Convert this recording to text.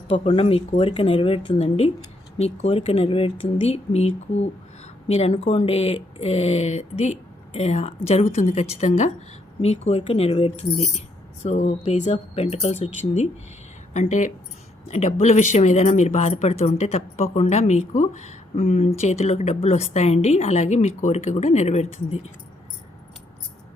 తప్పకుండా మీ కోరిక నెరవేరుతుందండి. మీ కోరిక నెరవేరుతుంది. మీకు మీరు అనుకోండేది జరుగుతుంది ఖచ్చితంగా. మీ కోరిక నెరవేరుతుంది. So page of pentacles వచ్చింది. అంటే డబ్బుల విషయం ఏదైనా మీరు బాధపడుతూ ఉంటే తప్పకుండా మీకు చేతిలోకి డబ్బులు వస్తాయండి. అలాగే మీ కోరిక కూడా నెరవేరుతుంది.